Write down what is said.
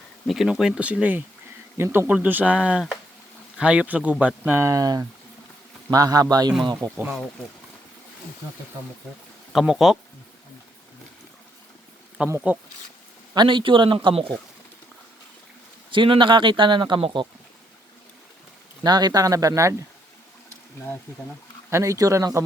May kinukwento sila eh. Yung tungkol dun sa hayop sa gubat na mahaba yung mga kuko. Mauko. Ito kamukok. Kamukok? Kamukok. Ano itsura ng kamukok? Sino nakakita na ng kamukok? Nakakita ka na, Bernard? Nakakita na. Ano itsura ng kamukok?